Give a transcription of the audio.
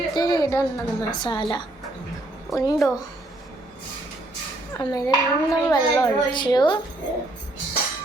ഇത്തിരി ഇടണം മസാല ഉണ്ടോ? അന്നേരം വീണ്ടും വെള്ളം ഒഴിച്ചു.